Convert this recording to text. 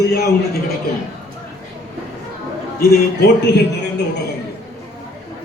உங்களுக்கு கிடைக்கும். இது போட்டிகள் நிறைந்த உலகம்.